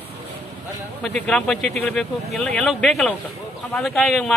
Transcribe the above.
ಮತ್ತು ಗ್ರಾಮ ಪಂಚಾಯತಿಗಳು ಬೇಕು, ಎಲ್ಲ ಬೇಕಲ್ಲ ಅವಕ್ಕೆ. ಅದಕ್ಕಾಗಿ.